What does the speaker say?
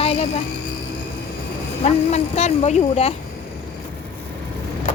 แล้วปะ มันกั้นบ่อยู่นะ